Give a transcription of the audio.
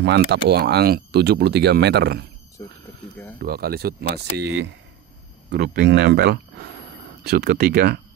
Mantap Uang Ang, 73 meter. Shoot ketiga. Dua kali shoot masih grouping nempel. Shoot ketiga.